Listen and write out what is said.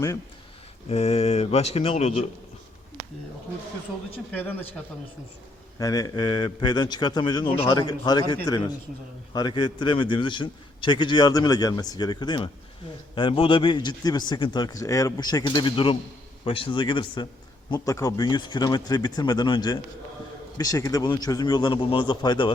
Başka ne oluyordu? Otomatik vites olduğu için P'den de çıkartamıyorsunuz. Yani P'den çıkartamayacağını orada hareket ettiremiyorsunuz. Arabayı. Hareket ettiremediğimiz için çekici yardımıyla gelmesi gerekiyor, değil mi? Evet. Yani bu da bir ciddi bir sıkıntı arkadaşlar. Eğer bu şekilde bir durum başınıza gelirse mutlaka 1100 kilometre bitirmeden önce bir şekilde bunun çözüm yollarını bulmanıza fayda var.